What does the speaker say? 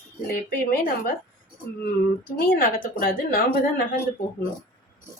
இதில் எப்பயுமே நம்ம துணியை நகர்த்தக்கூடாது, நாம் தான் நகர்ந்து போகணும்.